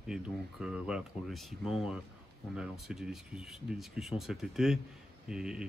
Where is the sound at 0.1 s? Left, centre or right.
Centre.